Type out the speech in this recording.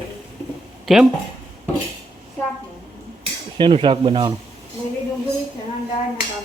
કેમ? શાક. શેનું શાક બનાવવાનું? લીલી ડુંગળી, ચણા દાળ ને.